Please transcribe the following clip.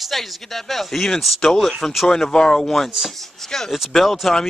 Stages, get that bell. He even stole it from Troy Navarro once. Let's go. It's bell time.